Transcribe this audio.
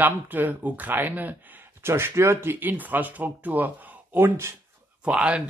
Gesamte Ukraine, zerstört die Infrastruktur und vor allen